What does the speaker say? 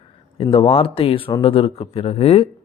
இந்த வார்த்தையை சொன்னதற்கு பிறகு.